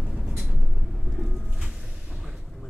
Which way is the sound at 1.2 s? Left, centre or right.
Centre.